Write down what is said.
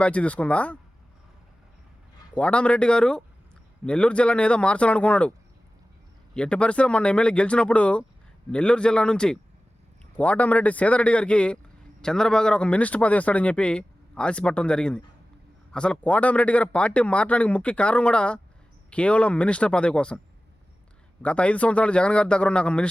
Batch తీసుకుందా? కోటంరెడ్డి గారు నెల్లూరు జిల్లాని ఏదో మార్చాలనుకున్నాడు. ఎట్టి పరిస్థితుల్లో మొన్న ఎమ్మెల్యే గెలిచినప్పుడు నెల్లూరు జిల్లా నుంచి కోటంరెడ్డి శ్రీధర్రెడ్డి గారికి చంద్రబాబు గారు ఒక మినిస్టర్ పదవి ఇస్తాడని చెప్పి ఆశపడటం జరిగింది. అసలు కోటంరెడ్డి గారు పార్టీ మారడానికి ముఖ్య కారణం కూడా కేవలం మినిస్టర్ పదవి కోసం. గత 5 సంవత్సరాలు జగన్ గారి దగ్గర ఉన్న ఒక మినిస్టర్.